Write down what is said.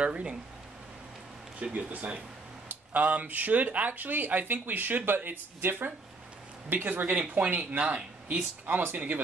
Our reading. Should get the same. Should actually, I think we should, but it's different because we're getting 0.89. He's almost going to give us.